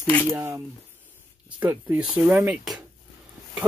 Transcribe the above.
It's got the ceramic.